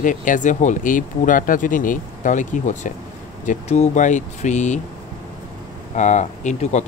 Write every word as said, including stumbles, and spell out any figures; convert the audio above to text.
যে as a whole এই পুরাটা যদি নেই তাহলে কি হচ্ছে যে two by three into কত?